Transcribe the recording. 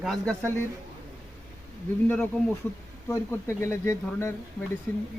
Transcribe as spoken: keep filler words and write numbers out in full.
গাছগাছালির বিভিন্ন রকম ওষুধ তৈরি করতে গেলে যে ধরনের মেডিসিন।